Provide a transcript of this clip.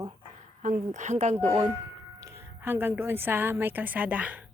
Hanggang doon. Hanggang doon sa may kalsada.